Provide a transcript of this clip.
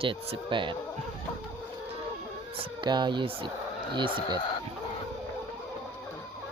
7 18 19 20 21.